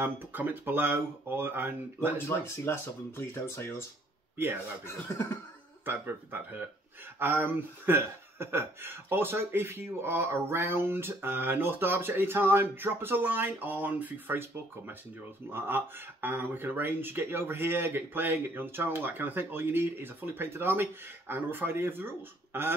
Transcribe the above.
Put comments below, and what would you like to see less of them? Please don't say us. Yeah, that'd be good. That'd hurt. Also, if you are around North Derbyshire at any time, drop us a line on through Facebook or Messenger or something like that, and we can arrange to get you over here, get you playing, get you on the channel, that kind of thing. All you need is a fully painted army and a rough idea of the rules.